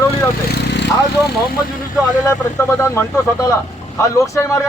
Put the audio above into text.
जाते. हा जो मोहम्मद युनुस जो आलेला आहे, पंतप्रधान म्हणतो स्वतःला, हा लोकशाही मार्ग.